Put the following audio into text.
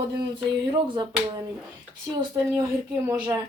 Один цей огірок запилений. Всі остальні огірки, може,